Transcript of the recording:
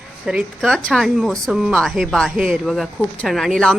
तर इतका छान मोसम आहे बाहेर बघा, खूप छान आणि लांब.